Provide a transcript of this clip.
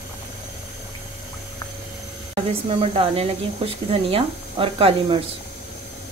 अब इसमें मैं डालने लगी खुश्क धनिया और काली मिर्च।